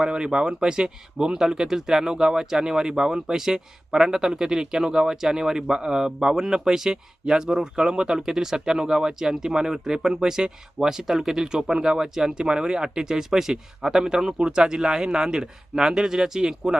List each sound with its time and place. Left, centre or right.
0.0 s speech: right